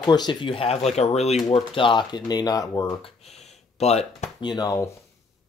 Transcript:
Of course, if you have like a really warped dock, it may not work. But, you know,